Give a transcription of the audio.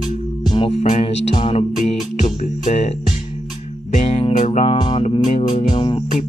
All my friends trying to be fake. Being around a million people.